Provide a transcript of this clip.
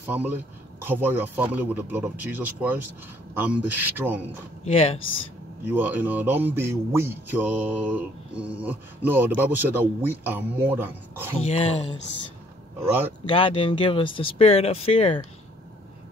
Family, cover your family with the blood of Jesus Christ and be strong. Yes. You are, don't be weak. Or no, the Bible said that we are more than conquerors. Yes. All right. God didn't give us the spirit of fear.